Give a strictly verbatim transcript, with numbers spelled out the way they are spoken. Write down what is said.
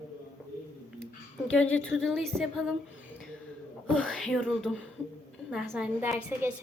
İlk önce to do list yapalım. Oh, yoruldum. Daha sonra derse geçelim.